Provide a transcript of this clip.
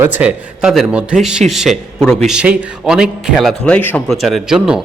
রয়েছে তাদের মধ্যে শীর্ষে। পুরো বিশ্বেই অনেক খেলাধুলাই সম্প্রচারের জন্য।